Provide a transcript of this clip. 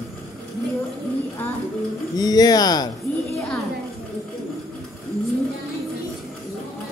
E R। EAR। EAR।